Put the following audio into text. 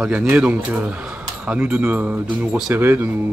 Gagner, donc à nous de nous resserrer, de nous.